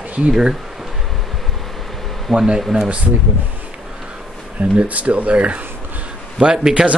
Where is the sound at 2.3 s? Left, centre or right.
Centre.